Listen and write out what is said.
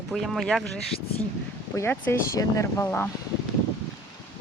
Спробуємо, як же ж ці, бо я це ще не рвала.